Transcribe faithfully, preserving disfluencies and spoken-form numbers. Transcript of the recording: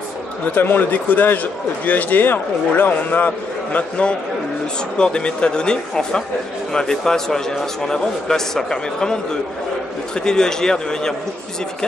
Notamment le décodage du H D R, où là on a maintenant le support des métadonnées, enfin, on n'avait pas sur la génération en avant, donc là ça permet vraiment de, de traiter le H D R de manière beaucoup plus efficace.